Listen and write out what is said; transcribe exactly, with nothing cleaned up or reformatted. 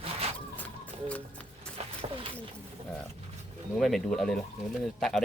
อ่า หนูไม่ไม่ดูดเอาเลยเหรอหนูไม่ตักเอา